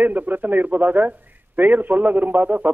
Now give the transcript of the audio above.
இந்த பிரச்சனை இருப்பதாக பெயர் சொல்ல விரும்பாத.